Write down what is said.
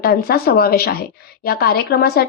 समावेश आहे. या कार्यक्रमासाठी.